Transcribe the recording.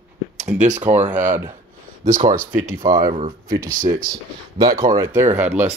And this car is 55 or 56. That car right there had less